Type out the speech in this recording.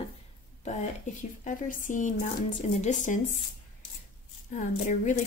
But if you've ever seen mountains in the distance that are really